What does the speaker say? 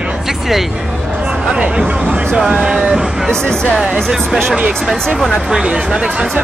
60 day. Okay. So is it especially expensive or not really? It's not expensive?